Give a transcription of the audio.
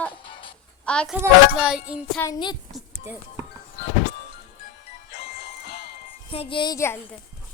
Arkadaşlar, internet gitti. He, geri geldi.